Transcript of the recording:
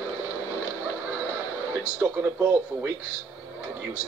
Been stuck on a boat for weeks. Could use